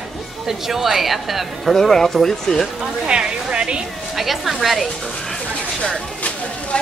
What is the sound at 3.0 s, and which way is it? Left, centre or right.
Speech, right.